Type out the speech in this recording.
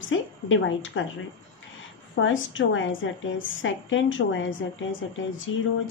से डिवाइड कर रहे हैं। First row as it is, second row as it is, it is 0।